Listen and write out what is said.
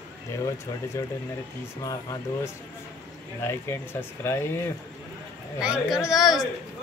देखो छोटे छोटे मेरे 30 मार खां दोस्त, like and subscribe. Like करो दोस्त।